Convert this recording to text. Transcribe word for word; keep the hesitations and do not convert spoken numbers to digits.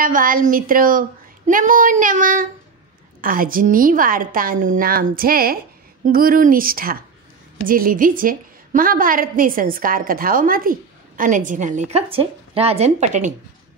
બાલ મિત્રો, નમો નમઃ. આજની વાર્તાનું નામ છે ગુરુનિષ્ઠા, જે લીધી છે મહાભારતની સંસ્કાર કથાઓમાંથી અને જેના લેખક છે રાજન પટણી.